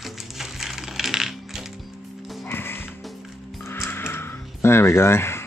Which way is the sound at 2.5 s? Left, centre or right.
Left.